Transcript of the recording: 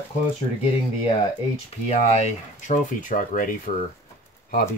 Closer to getting the HPI trophy truck ready for Hobby.